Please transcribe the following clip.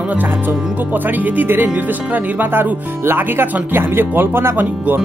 चाहन्छन्। उनको पछाडि यति धेरै निर्देशक र निर्माताहरू लागेका छन् कि हामीले कल्पना पनि गर्न।